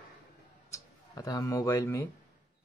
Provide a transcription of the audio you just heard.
आता हा मोबाईल मी.